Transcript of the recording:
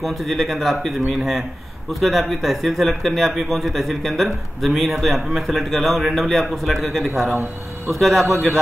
कौन से जिले के अंदर आपकी ज़मीन है। उसके बाद आपकी तहसील सेलेक्ट करनी है, आपकी कौन सी तहसील के अंदर ज़मीन है, तो यहाँ पे मैं सेलेक्ट कर रहा हूँ, रेंडमली आपको सेलेक्ट करके दिखा रहा हूँ। उसके बाद आपका।